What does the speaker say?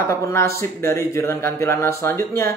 Ataupun nasib dari Jordan Cantillana selanjutnya.